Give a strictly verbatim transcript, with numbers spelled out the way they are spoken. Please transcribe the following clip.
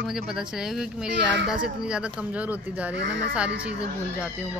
मुझे पता चलेगा, क्योंकि मेरी याददाश्त इतनी ज़्यादा कमज़ोर होती जा रही है ना, मैं सारी चीज़ें भूल जाती हूँ।